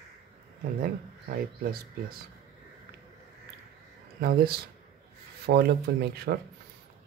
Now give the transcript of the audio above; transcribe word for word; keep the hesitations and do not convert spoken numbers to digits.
and then I plus plus. Now this for loop will make sure.